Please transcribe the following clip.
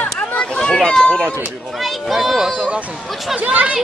Hold on to it, dude. Hold on to it. All right, cool. That sounds awesome. Which one's mine?